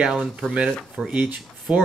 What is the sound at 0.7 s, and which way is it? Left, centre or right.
Speech, centre.